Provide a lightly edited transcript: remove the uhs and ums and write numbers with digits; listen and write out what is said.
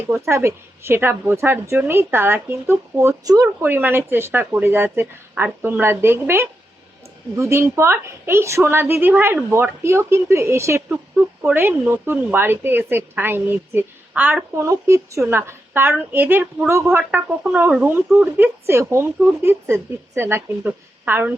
গোছাবে সেটা বোঝার জন্যেই তারা কিন্তু প্রচুর পরিমাণে চেষ্টা করে যাচ্ছে। আর তোমরা দেখবে দুদিন পর এই সোনা দিদিভাইয়ের বরটিও কিন্তু এসে টুকটুক করে নতুন বাড়িতে এসে ঠাঁই নিচ্ছে, আর কোনো কিচ্ছু না। কারণ এদের পুরো ঘরটা কখনো রুম ট্যুর দিচ্ছে, হোম ট্যুর দিচ্ছে, দিচ্ছে না কিন্তু। কারণ।